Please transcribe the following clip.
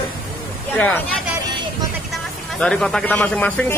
Ya, pokoknya dari kota kita masing-masing. Dari kota kita masing-masing.